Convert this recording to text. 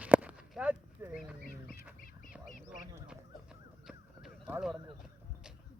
Catch. பால் உடஞ்சு.